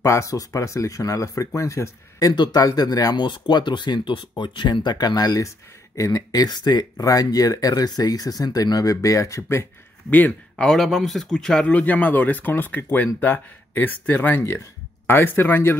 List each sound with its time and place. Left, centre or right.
0.0 s speech: left
2.3 s speech: left
5.9 s speech: left
6.3 s speech: left
10.5 s speech: centre
11.7 s speech: left
15.0 s speech: left